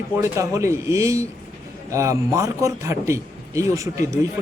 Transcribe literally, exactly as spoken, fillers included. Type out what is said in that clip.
পড়ে তাহলে এই মার্কর থার্টি এই ওষুধটি দুই।